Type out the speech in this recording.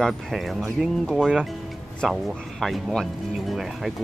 平啊，應該咧就係冇人要嘅喺。